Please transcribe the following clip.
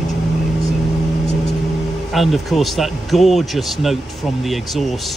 And of course that gorgeous note from the exhaust.